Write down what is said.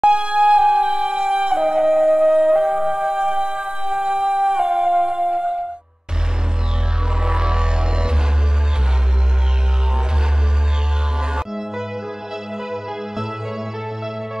(no speech)